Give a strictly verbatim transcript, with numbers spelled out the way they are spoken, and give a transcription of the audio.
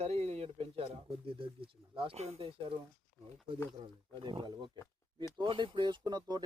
ఈ ఏడు పెంచారా? కొద్ది తగ్గించిన. లాస్ట్ ఎంత వేసారు? పది ఎకరాలు. పది ఎకరాలు. ఓకే. మీ తోట ఇప్పుడు వేసుకున్న తోట.